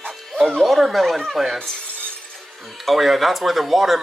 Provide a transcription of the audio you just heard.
A watermelon plant. Oh yeah, that's where the watermelon